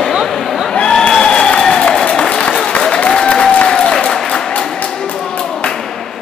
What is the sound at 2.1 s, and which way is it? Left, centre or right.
Applause, left.